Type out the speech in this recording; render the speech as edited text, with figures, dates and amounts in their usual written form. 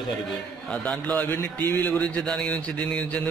Sir ఇది. దాంట్లో అవన్నీ టీవీల గురించి, దాని గురించి, దీని గురించి.